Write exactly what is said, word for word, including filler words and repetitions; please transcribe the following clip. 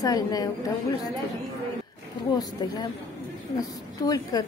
Колоссальное удовольствие. Просто я настолько.